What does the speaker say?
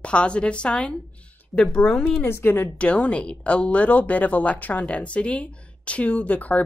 positive sign, the bromine is going to donate a little bit of electron density to the